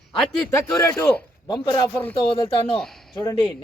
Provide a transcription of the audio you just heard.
అతి తక్కువ rate bumper ఆఫర్లతో వదులుతాను. చూడండి.